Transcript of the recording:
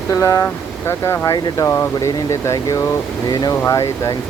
കാക്ക hi കേട്ടോ, good evening, thank you. Meenu hi, thanks.